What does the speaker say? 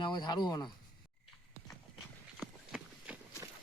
ના હોય સારું હોના.